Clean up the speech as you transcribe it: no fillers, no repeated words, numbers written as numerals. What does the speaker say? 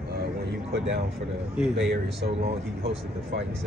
When you put down for the Bay Area so long, he hosted the fight in